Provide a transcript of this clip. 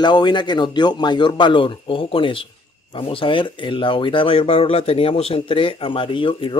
La bobina que nos dio mayor valor, ojo con eso. Vamos a ver, en la bobina de mayor valor la teníamos entre amarillo y rojo.